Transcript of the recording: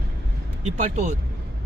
이빨도.